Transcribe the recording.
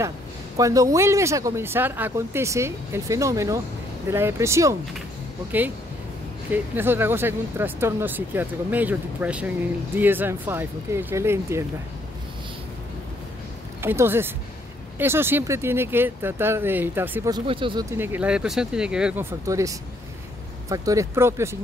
Cuando vuelves a comenzar, acontece el fenómeno de la depresión, ¿ok? Que no es otra cosa que un trastorno psiquiátrico, Major Depression en el DSM-5, ¿ok? El que le entienda. Entonces, eso siempre tiene que tratar de evitar. Sí, por supuesto, la depresión tiene que ver con factores propios.